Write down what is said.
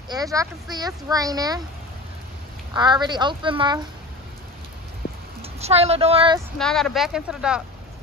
As y'all can see, it's raining. I already opened my trailer doors. Now I got to back into the dock.